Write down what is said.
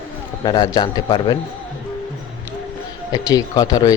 আপনারা জানতে পারবেন। একটি কথা রয়েছে।